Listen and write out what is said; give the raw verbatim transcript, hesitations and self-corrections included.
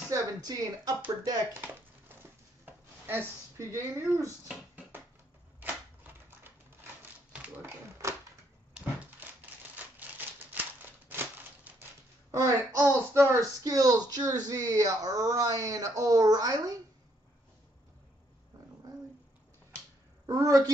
seventeen Upper Deck S P Game Used. All right, All-Star Skills jersey, Ryan O'Reilly. Ryan O'Reilly. Rookie.